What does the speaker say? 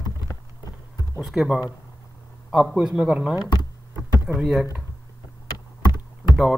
उसके बाद आपको इसमें करना है रिएक्ट।